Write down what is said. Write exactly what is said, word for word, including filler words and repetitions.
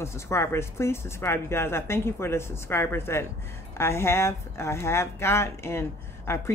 Subscribers, please subscribe, you guys. I thank you for the subscribers that I have I have got, and I appreciate.